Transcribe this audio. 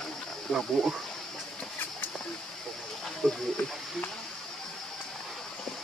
Là bộ.